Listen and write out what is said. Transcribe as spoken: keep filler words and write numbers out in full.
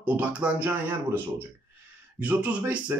Odaklanacağın yer burası olacak. yüz otuz beş ise